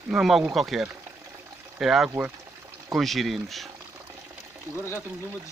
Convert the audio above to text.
Não é uma água qualquer. É água com girinos. Agora já estamos numa de.